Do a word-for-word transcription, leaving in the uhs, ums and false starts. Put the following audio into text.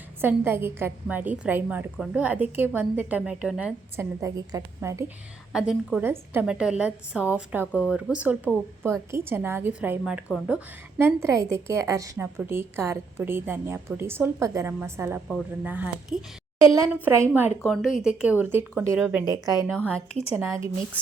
ಸಣ್ಣದಾಗಿ ಕಟ್ ಮಾಡಿ ಫ್ರೈ ಮಾಡಿಕೊಂಡು, ಅದಕ್ಕೆ ಒಂದು ಟೊಮೆಟೊನ ಸಣ್ಣದಾಗಿ ಕಟ್ ಮಾಡಿ ಅದನ್ನು ಕೂಡ ಟೊಮೆಟೊ ಎಲ್ಲ ಸಾಫ್ಟ್ ಆಗೋವರೆಗೂ ಸ್ವಲ್ಪ ಉಪ್ಪು ಹಾಕಿ ಚೆನ್ನಾಗಿ ಫ್ರೈ ಮಾಡಿಕೊಂಡು, ನಂತರ ಇದಕ್ಕೆ ಅರಿಶಿನ ಪುಡಿ, ಖಾರದ ಪುಡಿ, ಧನಿಯಾ ಪುಡಿ, ಸ್ವಲ್ಪ ಗರಂ ಮಸಾಲ ಪೌಡ್ರನ್ನ ಹಾಕಿ ಎಲ್ಲನೂ ಫ್ರೈ ಮಾಡಿಕೊಂಡು, ಇದಕ್ಕೆ ಹುರಿದಿಟ್ಕೊಂಡಿರೋ ಬೆಂಡೆಕಾಯಿನೂ ಹಾಕಿ ಚೆನ್ನಾಗಿ ಮಿಕ್ಸ್.